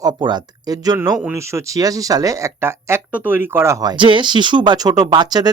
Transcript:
অপরাধ। এর জন্য 1986 সালে একটা অ্যাক্টও তৈরি করা হয় যে শিশু বা ছোট বাচ্চাদের।